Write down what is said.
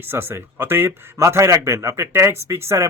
আছে। অতএব মাথায় রাখবেন, আপনি ট্যাক্স, পিকচার।